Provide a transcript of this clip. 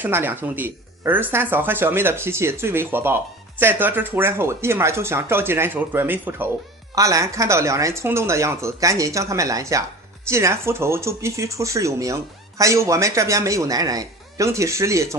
是那两兄弟。而三嫂和小妹的脾气最为火爆，在得知仇人后，立马就想召集人手准备复仇。阿兰看到两人冲动的样子，赶紧将他们拦下。既然复仇，就必须出师有名。还有我们这边没有男人，整体实力总。